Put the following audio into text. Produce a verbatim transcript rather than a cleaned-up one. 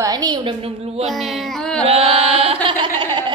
Wah, ini udah minum duluan nih. Wah.